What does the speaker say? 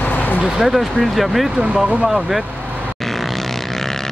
Und das Wetter spielt ja mit und warum auch nicht.